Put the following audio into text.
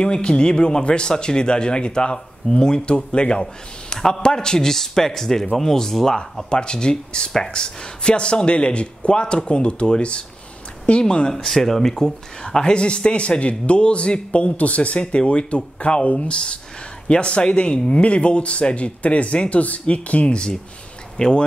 Um equilíbrio, uma versatilidade na guitarra muito legal. A parte de specs dele, vamos lá, a parte de specs. A fiação dele é de 4 condutores, ímã cerâmico, a resistência é de 12,68 kOhms e a saída em milivolts é de 315. O